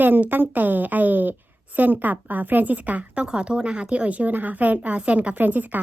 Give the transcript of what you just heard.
นตั้งแต่ไอ เซนกับแฟรนซิสกาต้องขอโทษนะคะ ที่เอ่ยชื่อนะคะเซนกับแฟรนซิสกา